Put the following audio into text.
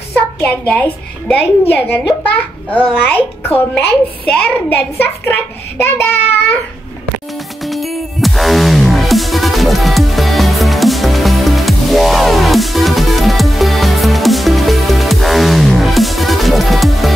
Shop ya guys. Dan jangan lupa like, comment, share, dan subscribe. Dadah!